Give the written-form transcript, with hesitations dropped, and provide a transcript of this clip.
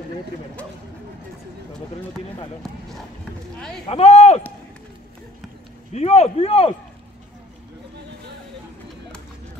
Primero. Los otros no tienen balón. ¡Vamos! ¡Vivos, vivos!